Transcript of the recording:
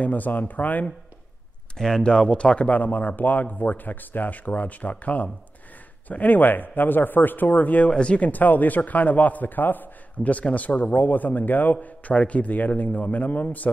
Amazon Prime. And we'll talk about them on our blog, vortex-garage.com. So anyway, that was our first tool review. As you can tell, these are kind of off the cuff. I'm just going to sort of roll with them and go, try to keep the editing to a minimum. So